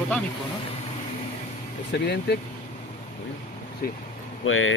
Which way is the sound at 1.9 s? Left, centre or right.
Left.